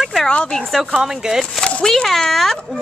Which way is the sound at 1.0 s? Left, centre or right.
Centre.